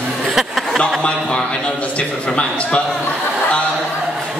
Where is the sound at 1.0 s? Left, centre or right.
Centre.